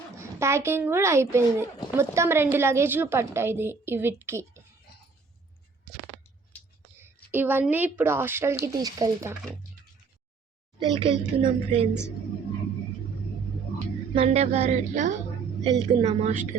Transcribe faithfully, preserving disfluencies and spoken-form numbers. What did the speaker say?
Packing కూడా అయిపోయింది. మొత్తం రెండు లగేజ్లు పట్టాయి వీటికి. ఇవన్నీ ఇప్పుడు హాస్టల్కి తీసుకెళ్తాము. హాస్టల్కి వెళ్తున్నాం ఫ్రెండ్స్. మండే భారత్లో వెళ్తున్నాం హాస్టల్.